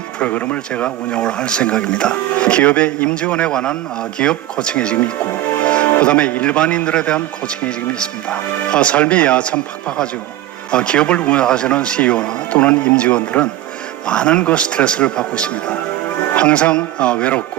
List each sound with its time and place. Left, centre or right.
0.2 s speech: left